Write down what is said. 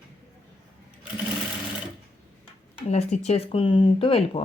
ఇలా స్టిచ్ చేసుకుంటూ వెళ్ళిపోవాలి.